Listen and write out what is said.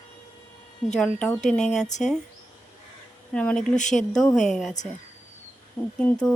জলটাও টেনে গেছে, আমার এগুলো সেদ্ধও হয়ে গেছে। কিন্তু।